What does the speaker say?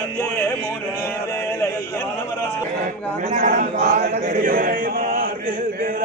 வேலை.